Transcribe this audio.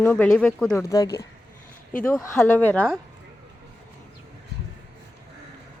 ಇನ್ನೂ ಬೆಳಿಬೇಕು ದೊಡ್ಡದಾಗಿ. ಇದು ಅಲೋವೆರಾ.